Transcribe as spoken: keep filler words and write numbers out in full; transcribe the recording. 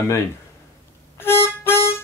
I mean.